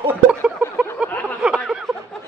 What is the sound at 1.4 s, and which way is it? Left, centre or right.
Snicker, centre.